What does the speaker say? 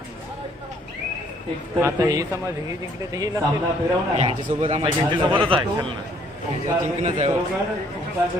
आता ही समज ही जिंकले तर ही लागते. सामना फिरवणार. यांच्यासोबत आम्हाला यांच्यासोबतच आहे खेळणं. जिंकणंच आहे हो. ओंकार.